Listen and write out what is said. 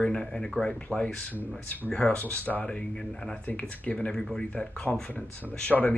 In a great place, and it's rehearsal starting, and I think it's given everybody that confidence, and the shot in